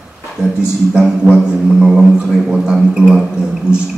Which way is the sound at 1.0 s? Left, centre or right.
Centre.